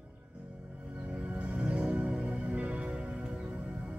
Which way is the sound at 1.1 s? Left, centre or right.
Right.